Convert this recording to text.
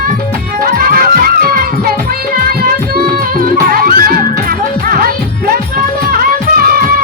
ও বাবা প্রেম বিলাইছে কইরা। কালো শাহ।